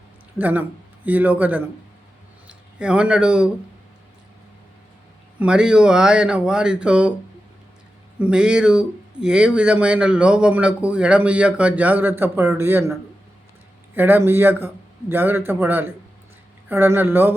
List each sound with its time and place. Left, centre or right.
0.3 s a man's voice: centre
5.4 s speech: centre
8.2 s a man's voice: centre